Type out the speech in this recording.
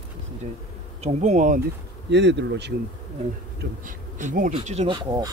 그래서 이제 종봉은 얘네들로 지금 좀 분봉을 좀 찢어 놓고.